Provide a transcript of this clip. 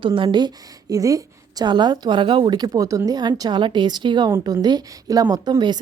ఇది చాలా త్వరగా ఉడికిపోతుంది అండ్ చాలా టేస్టీగా ఉంటుంది. ఇలా మొత్తం వేసి.